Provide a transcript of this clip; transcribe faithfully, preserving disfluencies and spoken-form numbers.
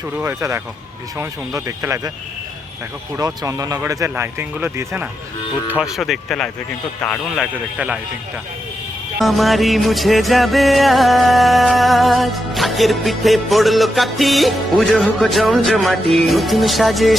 শুরু হয়েছে, দেখো ভীষণ সুন্দর দেখতে লাগছে। দেখো পুরো চন্দননগরে যে লাইটিংগুলো দিয়েছে না, দুর্ধর্ষ দেখতে লাগছে, কিন্তু দারুণ লাগছে দেখতে লাইটিংটা। আমারই মুছে যাবে আজ। ঢাকের পিঠে পড়লো কাঠি, পুজো হোক জমজমাটি, নতুন সাজে।